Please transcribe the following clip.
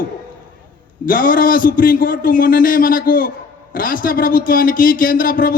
గౌరవ సుప్రీంకోర్టు మొన్ననే మనకు రాష్ట్ర ప్రభుత్వానికి, కేంద్ర ప్రభుత్వానికి.